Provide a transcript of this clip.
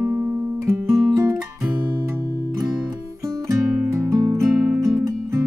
(no speech)